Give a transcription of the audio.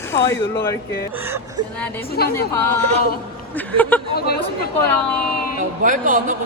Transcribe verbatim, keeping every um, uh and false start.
하와이 놀러 갈게. 연아야, 내후년에 봐. 보고 싶을 거야. 야, 말도 안 하고.